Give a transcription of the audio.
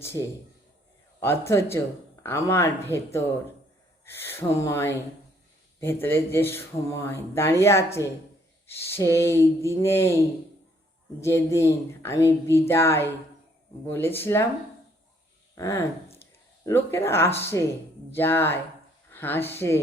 অথচ আমার ভেতর সময়, ভেতরে যে সময় দাঁড়িয়ে আছে, সেই দিনেই যেদিন আমি বিদায় বলেছিলাম। হ্যাঁ, লোকেরা আসে, যায়, হাসে।